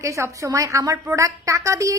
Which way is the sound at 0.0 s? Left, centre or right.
Right.